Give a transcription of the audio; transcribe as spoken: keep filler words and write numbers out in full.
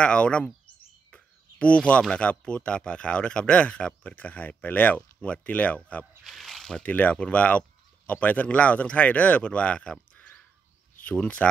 เอาน้ำ ปูพร้อมแล้วครับ ปูตาผาขาวนะครับเด้อครับเพิ่นก็ให้ไปแล้วงวดที่แล้วครับ งวดที่แล้วเพิ่นว่าเอาเอาไปทั้งลาวทั้งไทยเด้อเพิ่นว่าครับ ศูนย์สาม